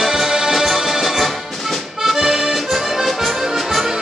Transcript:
(no speech)